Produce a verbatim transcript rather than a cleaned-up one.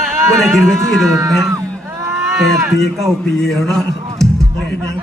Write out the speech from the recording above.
ว่าได้กินไปที่โดนไหม แปดปีเก้าปีแล้วเนาะ บ่เป็นหยัง